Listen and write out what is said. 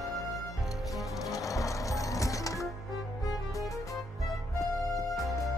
(no speech)